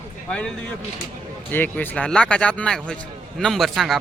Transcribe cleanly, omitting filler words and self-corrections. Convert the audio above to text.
Final 21. 21ला. लाखाच्या आत नाही व्हायचं. नंबर सांगा.